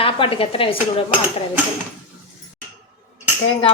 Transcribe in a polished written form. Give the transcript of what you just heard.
சாப்பாட்டுக்கு எத்தனை விசில் விடுமோ அத்தனை விசில். தேங்காய்.